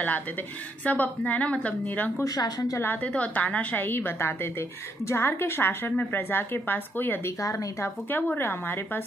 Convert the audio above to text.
चलाते थे। सब अपना है ना मतलब निरंकुश शासन चलाते थे और तानाशाही बताते थे। जार के शासन में प्रजा के पास कोई अधिकार नहीं था। वो क्या बोल रहे हैं, हमारे पास।